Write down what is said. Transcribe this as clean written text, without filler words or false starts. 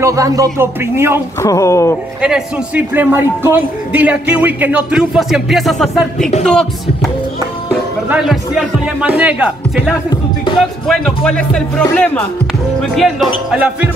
Dando tu opinión. Oh. Eres un simple maricón. Dile a Kiwi que no triunfas si empiezas a hacer TikToks. ¿Verdad? No es cierto, ya manega. Si le haces tus TikToks, bueno, ¿cuál es el problema? No entiendo, a la firma.